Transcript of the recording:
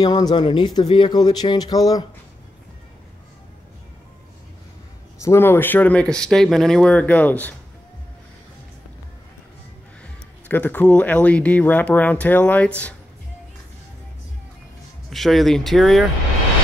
Neons underneath the vehicle that change color. This limo is sure to make a statement anywhere it goes. It's got the cool LED wraparound taillights. I'll show you the interior.